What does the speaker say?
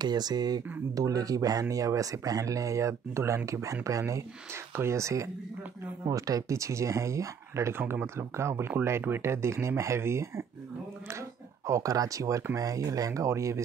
कि जैसे दूल्हे की बहन या वैसे पहन लें या दुल्हन की बहन पहने, तो जैसे उस टाइप की चीज़ें हैं। ये लड़कियों के मतलब का बिल्कुल लाइट वेट है, देखने में हैवी है और कराची वर्क में है ये लहंगा। और ये भी।